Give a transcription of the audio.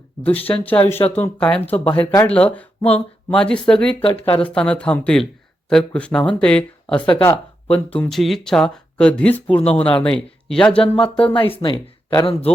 दुष्यंतच्या आयुष्यातून कायमचं बाहेर काढलं, मग माझी सगळी कट कारस्थानं थांबतील. तर कृष्णा म्हणते, असं का? पण तुमची इच्छा कधीच पूर्ण होणार नाही, या जन्मात तर नाहीच नाही, कारण जो